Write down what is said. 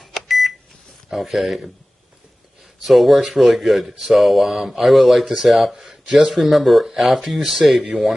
Okay, so it works really good. So I really like this app. Just remember, after you save, you want